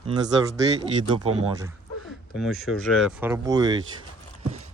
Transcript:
Не завжди і допоможе. Тому що вже фарбують.